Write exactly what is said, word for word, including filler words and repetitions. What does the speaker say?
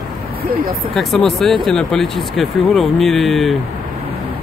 Как самостоятельная политическая фигура в мире.